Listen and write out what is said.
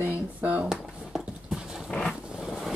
Thing. So.